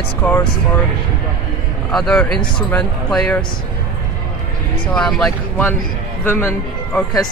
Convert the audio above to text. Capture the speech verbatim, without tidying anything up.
Scores for other instrument players. So I'm like one woman orchestra.